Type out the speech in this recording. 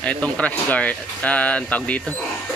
Itong crash guard, ang tawag dito.